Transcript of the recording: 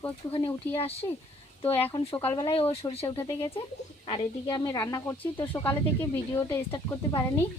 একটুখানি উঠিয়ে আসি। তো এখন সকালবেলায় ও সরিষা উঠাতে গেছে, আর এদিকে আমি রান্না করছি। তো সকালে থেকে ভিডিওটা স্টার্ট করতে পারিনি।